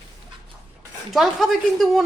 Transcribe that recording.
জল খাবে কিন্তু।